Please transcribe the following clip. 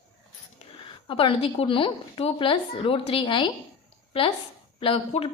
அப்போ ரெண்டுத்தையும் கூட்டணும். 2 plus root 3 i plus கூட்டல்.